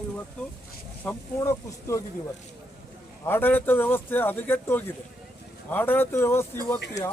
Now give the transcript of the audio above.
ಇವತ್ತು ಸಂಪೂರ್ಣ ಕುಸಿದೋಗಿದೆ. ಇವತ್ತು ಆಡಳಿತ ವ್ಯವಸ್ಥೆ ಹದಗೆಟ್ಟೋಗಿದೆ. ಆಡಳಿತ ವ್ಯವಸ್ಥೆ ಇವತ್ತು.